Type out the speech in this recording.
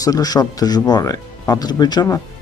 Ասելը շատ դժվար է։ Ադրբեջանը։